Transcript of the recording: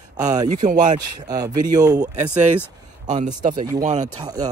You can watch video essays on the stuff that you want to